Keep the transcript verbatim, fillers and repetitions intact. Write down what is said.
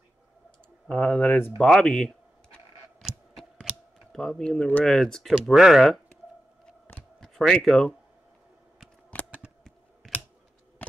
Uh, that is Bobby. Bobby and the Reds. Cabrera. Franco.